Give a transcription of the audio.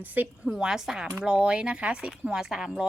10 หัว 300นะคะ10 หัว